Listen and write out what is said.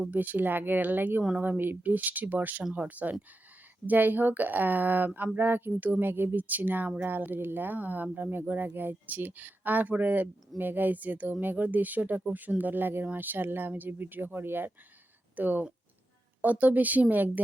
বেশি লাগে, এর লাগি মনে হয় বৃষ্টি বর্ষণ করছেন। যাই হোক, আমরা কিন্তু মেঘে বিচ্ছি না, আমরা আলহামদুলিল্লাহ আমরা মেঘর আগে আইছি। আর পরে মেঘ আইছে, তো মেঘর দৃশ্যটা খুব সুন্দর লাগে মাশাআল্লাহ। আমি যে ভিডিও করি আর তো অত বেশি মেঘ।